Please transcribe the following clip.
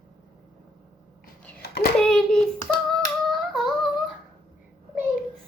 Melisa. Melisa.